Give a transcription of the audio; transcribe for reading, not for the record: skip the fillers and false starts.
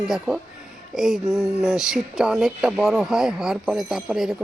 দেখো এই শীতটা অনেকটা বড় হয়, হওয়ার পরে তারপরে এরকম।